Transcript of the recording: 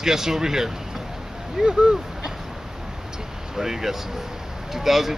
Guess over here. Yoo-hoo. What are you guessing? 2000.